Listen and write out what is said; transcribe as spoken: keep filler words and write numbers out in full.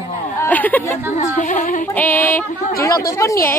Ê, chỉ là tụi con nhẹ.